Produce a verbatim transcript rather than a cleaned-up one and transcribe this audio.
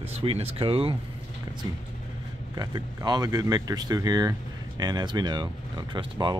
The Sweetness Co. Got some, got the, all the good Michter's through here, and as we know, don't trust the bottle.